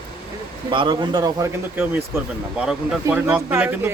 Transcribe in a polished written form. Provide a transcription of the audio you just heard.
12 ঘন্টার অফার কিন্তু কেউ মিস করবেন না। 12 ঘন্টার পরে নক দিলে কিন্তু।